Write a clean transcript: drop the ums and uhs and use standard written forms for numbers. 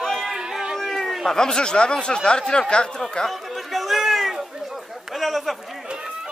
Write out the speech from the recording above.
Pá, vamos ajudar, tirar o carro, tirar o carro. Olha elas a fugir.